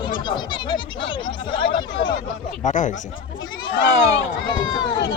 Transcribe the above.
বাঁকা হয়ে গেছে।